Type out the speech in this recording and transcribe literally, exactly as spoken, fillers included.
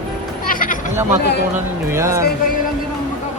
Kailangan matutunan ninyo yan. Kayo, kayo lang din ang magkaka-